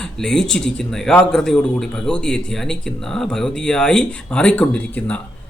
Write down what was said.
ലയിച്ചിരിക്കുന്ന, ഏകാഗ്രതയോടുകൂടി ഭഗവതിയെ ധ്യാനിക്കുന്ന, ഭഗവതിയായി മാറിക്കൊണ്ടിരിക്കുന്ന.